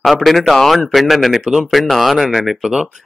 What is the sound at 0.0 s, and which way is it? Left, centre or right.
Speech, centre.